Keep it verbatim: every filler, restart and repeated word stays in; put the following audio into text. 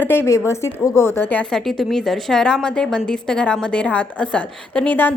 ते व्यवस्थित उगवतं. त्यासाठी तुम्ही जर शहरामध्ये बंदिस्त घरामध्ये राहत असाल तर निदान.